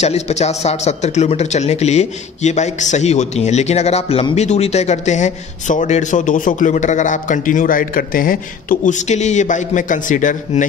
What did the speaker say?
40, 50, 60, 70 kilometre चलने के लिए ये बाइक सही होती हैं। लेकिन अगर आप लंबी दूरी तय करते हैं, 100, 150, 200 किलोमीटर अगर आप कंटिन्यू राइड करते हैं, तो उसके लिए ये बाइक मैं कंसीडर नहीं।